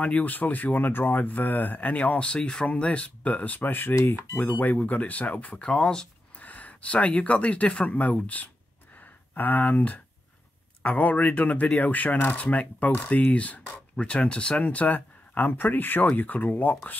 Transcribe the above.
Useful if you want to drive any RC from this, but especially with the way we've got it set up for cars. So you've got these different modes, and I've already done a video showing how to make both these return to center. I'm pretty sure you could lock